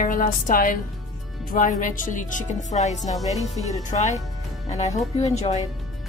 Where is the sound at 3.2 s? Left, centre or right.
Centre.